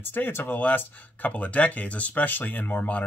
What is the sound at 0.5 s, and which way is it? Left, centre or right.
Speech, left.